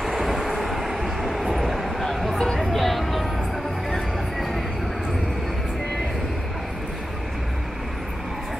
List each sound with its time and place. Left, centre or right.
0.0 s vehicle: centre
2.1 s a sound: centre
3.9 s music: centre